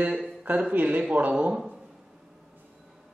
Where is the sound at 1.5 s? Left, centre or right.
Centre.